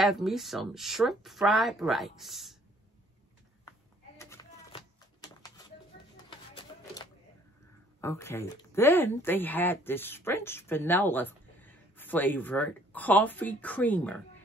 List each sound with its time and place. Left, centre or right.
0.0 s speech: centre
4.2 s a sound: centre
6.3 s music: centre
8.0 s speech: centre